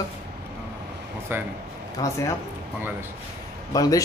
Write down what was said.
हुसैन। कहाँ से हैं आप? बांग्लादेश। बांग्लादेश।